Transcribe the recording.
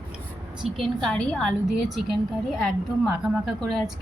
Chicken curry, আলু দিয়ে chicken curry একদম মাখা মাখা করে আজকে।